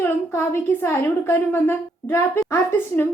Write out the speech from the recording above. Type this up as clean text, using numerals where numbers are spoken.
കാവ്യയ്ക്ക് സാരി ഉടുക്കാനും വന്ന ഡ്രാപ്പിംഗ് ആർട്ടിസ്റ്റിനും.